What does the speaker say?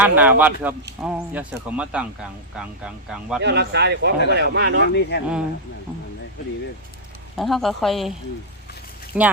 านหน้าวัดครับ อ๋อ อย่าเสือเขามาตั้งกลางวัด เนี่ยรักษาเจ้าของก็แล้วมาเนาะ นี่แท่น อืม นั่นพอดีเลย แล้วเขาก็ค่อย อืม ย้